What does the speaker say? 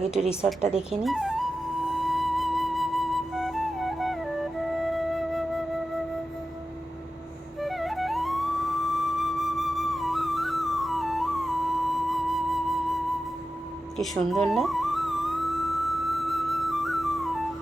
একটু রিসর্টটা দেখে নিই। কি সুন্দর না?